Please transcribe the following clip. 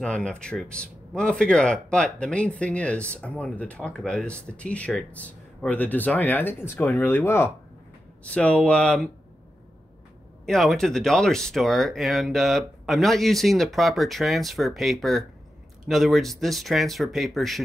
Not enough troops. Well, I'll figure out. But the main thing is I wanted to talk about is the t-shirts or the design. I think it's going really well. So, yeah, I went to the dollar store and I'm not using the proper transfer paper. In other words, this transfer paper should